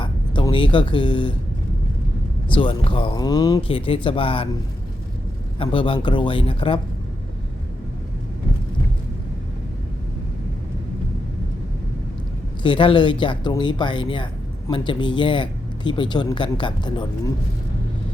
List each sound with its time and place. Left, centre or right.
0.0 s a sound: left
2.6 s speech: left
5.5 s speech: left
12.6 s speech: left